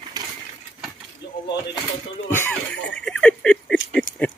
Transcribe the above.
Ya Allah, dari tolong aku, ya Allah.